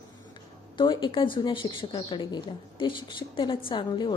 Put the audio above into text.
तो एका जुन्या शिक्षकाकडे गेला. ते शिक्षक त्याला चांगले.